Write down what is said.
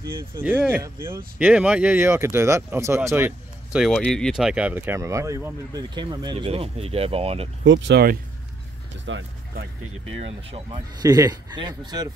View for the viewers? Yeah, mate. Yeah, I could do that. I'll tell you what, you take over the camera, mate. Oh, you want me to be the cameraman as well? You go behind it. Oops, sorry. Just don't get your beer in the shop, mate. Yeah. Dan from Certified.